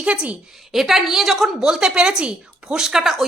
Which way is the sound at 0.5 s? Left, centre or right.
Centre.